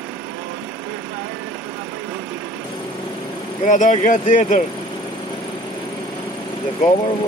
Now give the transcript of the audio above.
Kena dalë krah tjetër. Dhe ka mërë.